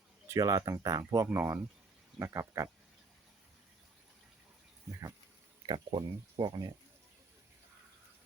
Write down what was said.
เชื้อราต่างๆ พวกหนอน นะครับกัด นะครับ กัดผลพวกนี้